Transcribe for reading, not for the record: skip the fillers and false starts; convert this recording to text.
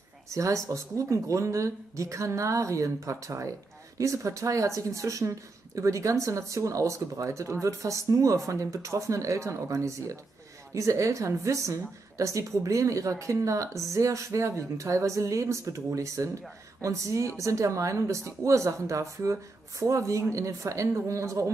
Sie heißt aus gutem Grunde die Kanarienpartei. Diese Partei hat sich inzwischen über die ganze Nation ausgebreitet und wird fast nur von den betroffenen Eltern organisiert. Diese Eltern wissen, dass die Probleme ihrer Kinder sehr schwerwiegend, teilweise lebensbedrohlich sind, und sie sind der Meinung, dass die Ursachen dafür vorwiegend in den Veränderungen unserer